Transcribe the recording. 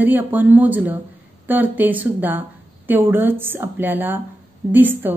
जरी आपण मोजलं तर ते सुद्धा तेवढंच आपल्याला दिसतं.